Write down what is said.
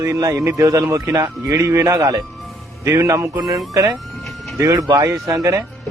తిన్నా, ఎన్ని దేవతలు మొక్కినా, ఏడికి పోయినా కాలే. దేవుడిని నమ్ముకున్నాకనే, దేవుడు బాగా చేసినాకనే.